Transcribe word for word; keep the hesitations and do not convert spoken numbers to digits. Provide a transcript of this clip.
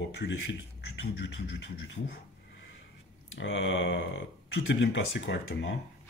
On voit plus les fils du tout, du tout, du tout, du tout. Euh, tout est bien placé correctement.